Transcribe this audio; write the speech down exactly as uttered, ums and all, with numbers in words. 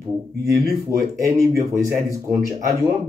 You dey live for anywhere for inside this country and you wan.